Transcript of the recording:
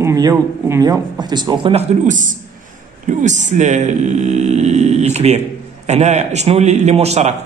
و171. وكناخذ الأس الكبير. هنا شنو اللي مشترك؟